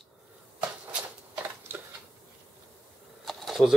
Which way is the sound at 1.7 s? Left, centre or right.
Right.